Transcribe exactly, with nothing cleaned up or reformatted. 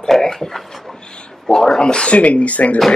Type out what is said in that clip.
Okay. Water. I'm assuming these things are